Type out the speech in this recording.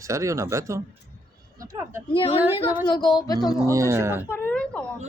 Serio, na beton? Naprawdę. Nie, on nie dotknął go betonu, on tak się Nie. podparł rękoma.